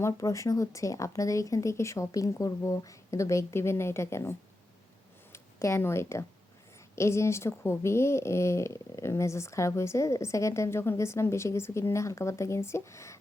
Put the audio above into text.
আমার প্রশ্ন হচ্ছে, আপনাদের এখান থেকে শপিং করব কিন্তু ব্যাগ দিবেন না, এটা কেন? কেন এটা? এই জিনিসটা খুবই মেজাজ খারাপ হয়েছে। সেকেন্ড টাইম যখন গেছিলাম বেশি কিছু কিনে, হালকা পাতলা কিনছি।